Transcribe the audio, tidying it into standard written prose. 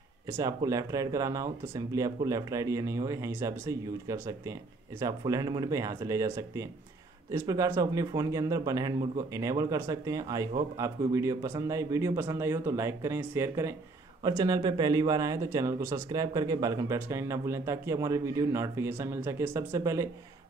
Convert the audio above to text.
इसे आपको left right कराना हो तो सिंपली आपको लेफ्ट राइट ये नहीं हो, यहीं से आप इसे यूज कर सकते हैं। इसे आप full hand mode पे यहाँ से ले जा सकते हैं। तो इस प्रकार से अपने फ़ोन के अंदर one hand mode को इनेबल कर सकते हैं। I hope आपको वीडियो पसंद आई। वीडियो पसंद आई हो तो लाइक करें, शेयर करें और चैनल पे पहली बार आए तो चैनल को सब्सक्राइब करके bell icon press करना ना भूलें ताकि हमारे वीडियो नोटिफिकेशन मिल सके सबसे पहले।